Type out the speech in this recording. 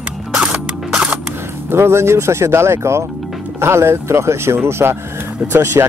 Drodze nie rusza się daleko, ale trochę się rusza, coś jak